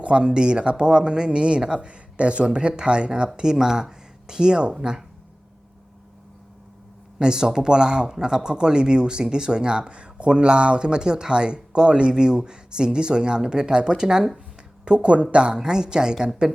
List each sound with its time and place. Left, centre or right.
0.0 s speech: right
7.2 s speech: centre
14.8 s speech: right